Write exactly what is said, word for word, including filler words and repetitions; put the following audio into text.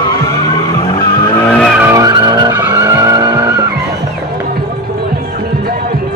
(no speech)